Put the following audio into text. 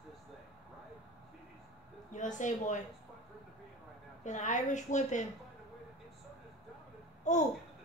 USA boy. Gonna Irish whip him. Oh!